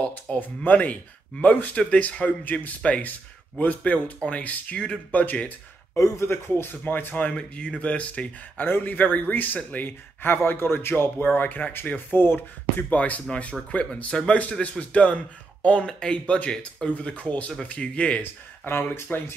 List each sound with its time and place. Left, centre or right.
0.0 s speech: left
4.7 s speech: centre
5.1 s speech: left
5.9 s speech: left
6.2 s speech: left
8.6 s speech: left
12.9 s speech: left
18.2 s speech: left